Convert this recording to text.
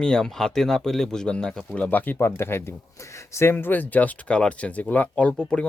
Premium, হাতে না পেলে বুঝবেন না কাপড়গুলো। বাকি পার্ট দেখাই দিব। Same dress, just colour change. এগুলো অল্প পরিমাণ।